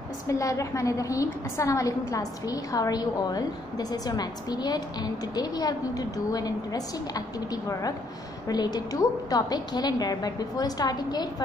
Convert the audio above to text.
Bismillahirrahmanirrahim. Assalamu alaikum class 3. How are you all? This is your maths period and today we are going to do an interesting activity work related to topic calendar. But before starting it,